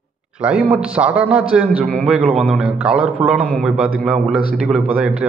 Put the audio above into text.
Climate சடனாக change. மும்பைக்குள்ளே வந்தோடனே கலர்ஃபுல்லான மும்பை பார்த்தீங்களா? உள்ள சிட்டிக்குள்ளே இப்போ தான் என்ட்ரி.